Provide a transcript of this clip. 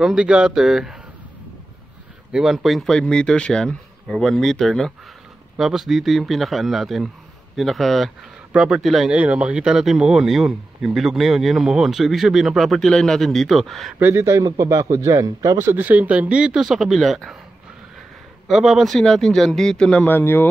From the gutter, may 1.5 meters yan, or 1 meter, no? Tapos dito yung pinaka ano natin, pinaka property line. Ayun, no, makikita natin muhon, yun, yung bilog na yun, yun ang muhon. So ibig sabihin, ang property line natin dito, pwede tayo magpabakod dyan. Tapos at the same time, dito sa kabila, mapapansin natin dyan, dito naman yung